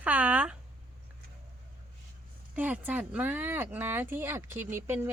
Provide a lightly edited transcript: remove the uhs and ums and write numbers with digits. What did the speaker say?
ค่ะ แดดจัดมากนะที่อัดคลิปนี้เป็น